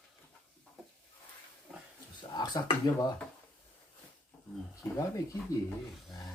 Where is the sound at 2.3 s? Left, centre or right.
Left.